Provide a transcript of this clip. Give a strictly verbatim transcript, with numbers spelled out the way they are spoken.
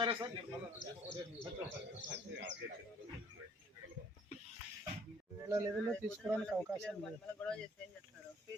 వీళ్ళ లెవెల్లో తీసుకోవడానికి అవకాశం లేదు. గొడవ చేస్తే ఏం చేస్తారు?